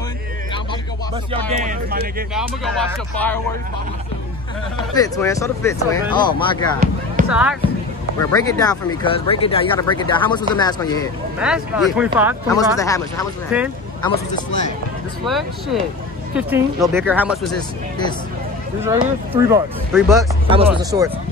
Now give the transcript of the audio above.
Now I'm about to go watch the Bust your dance, my nigga. Now I'm gonna go watch the fireworks by myself. Fit, twin. Show the fit, twin. Oh my God. Socks. Bro, break it down for me, cuz. Break it down. You gotta break it down. How much was the mask on your head? Mask? Yeah. 25. How much was the hat? How much was the hat? 10. How much was this flag? This flag? Shit. 15. No bicker. How much was this? This? This right here? $3. $3? How much was the shorts?